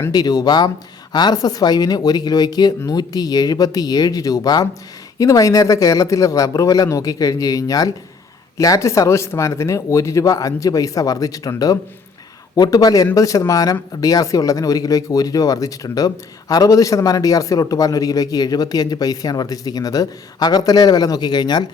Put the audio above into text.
2 രൂപ. RSS 5-ന് ഒരു കിലോയ്ക്ക് 177 രൂപ. ഇന്ന് വൈകുന്നേരത്തെ കേരളത്തിലെ റബ്ബർ വില നോക്കിക്കഴിഞ്ഞ് കഴിഞ്ഞാൽ ലാറ്റക്സ് 60 ശതമാനത്തിന് 1 രൂപ 5 പൈസ വർദ്ധിച്ചിട്ടുണ്ട്. ഒട്ടുപാൽ 80% DRC ഉള്ളതിന് ഒരു കിലോയ്ക്ക് 1 രൂപ വർദ്ധിച്ചിട്ടുണ്ട്. 60% DRC ഒട്ടുപാലിന് ഒരു കിലോയ്ക്ക് 75 പൈസയാണ് വർദ്ധിച്ചിരിക്കുന്നത്. അഗർത്തലയിലെ വില നോക്കിക്കഴിഞ്ഞാൽ.